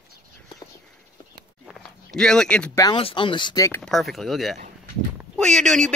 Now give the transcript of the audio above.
Yeah, look, it's balanced on the stick perfectly. Look at that. What are you doing, you